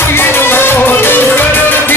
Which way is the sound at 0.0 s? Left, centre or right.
Left.